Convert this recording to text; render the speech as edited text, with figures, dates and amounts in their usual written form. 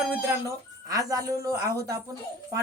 मित्रांनो, आज आलेलो आहोत आपण.